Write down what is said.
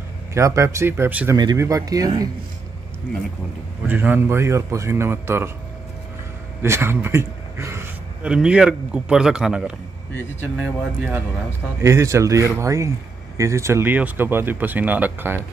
क्या Pepsi? Pepsi तो मेरी भी बाकी है अभी। मैंने खोल ली। वो जिशान भाई और पसीने में तर। जिशान भाई गर्मी और ऊपर से खाना गर्म। एसी चलने के बाद भी हाल हो रहा है उस्ताद। एसी चल रही है भाई, एसी चल रही है, उसके बाद भी पसीना आ रखा है।